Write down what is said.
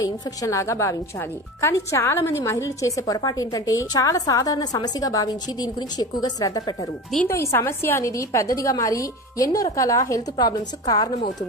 Infection లాగా భావించాలి. కానీ చాలా మంది మహిళలు చేసే పొరపాటు ఏంటంటే చాలా సాధారణ సమస్యగా భావించి దీని గురించి ఎక్కువగా శ్రద్ధ పెట్టరు. దీంతో ఈ సమస్య అనేది పెద్దదిగా మారి ఎన్నో రకాల హెల్త్ ప్రాబ్లమ్స్ కారణమవుతుంది.